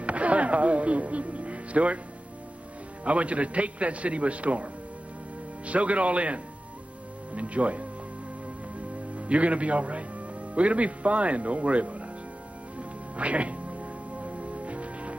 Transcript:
Stuart, I want you to take that city by storm. Soak it all in and enjoy it. You're going to be all right. We're going to be fine. Don't worry about us. Okay?